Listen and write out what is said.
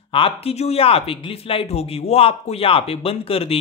आपकी जो यहाँ पे ग्लिफ लाइट होगी वो आपको यहाँ पे बंद कर देनी।